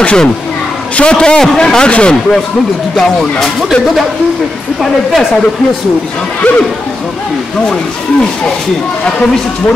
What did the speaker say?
Action. Shut up! Action. Bros, no dey do that one now. No dey do that. If I dey vex, I dey play so. It's okay. It's okay. Don't worry, it's finished for today. I promise you tomorrow.